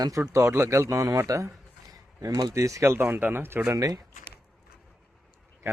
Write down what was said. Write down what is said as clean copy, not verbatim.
Fruit తోటలోకి వెళ్తాం అనమాట. మిమ్మల్ని తీసుకెళ్తా ఉంటాను చూడండి.